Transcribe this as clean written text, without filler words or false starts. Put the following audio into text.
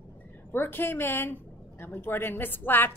Brooke came in and we brought in Miss Black.